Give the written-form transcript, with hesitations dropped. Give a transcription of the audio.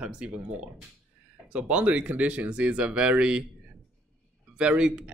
Even more. So boundary conditions is a very, very